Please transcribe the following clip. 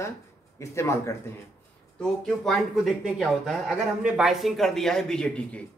इस्तेमाल करते हैं। तो क्यू पॉइंट को देखते हैं क्या होता है। अगर हमने बायसिंग कर दिया है बीजेटी के,